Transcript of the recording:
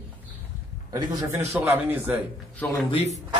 اديكم شايفين الشغل عاملين إزاي، شغل نظيف.